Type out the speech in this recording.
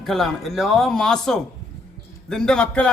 മക്കളാണ്. എല്ലാ മാസവും ഇതിന്റെ മക്കളാണ്.